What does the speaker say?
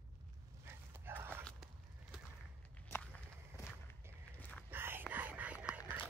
Nei, nei, nei, nei, nei.